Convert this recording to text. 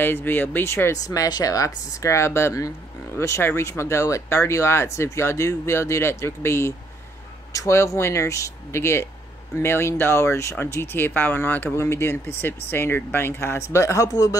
Today's video, be sure to smash that like and subscribe button. We'll try to reach my goal at 30 likes. If y'all do will do that, there could be 12 winners to get $1 million on GTA 5 Online, because we're going to be doing Pacific Standard Bank Heist. But hopefully we'll be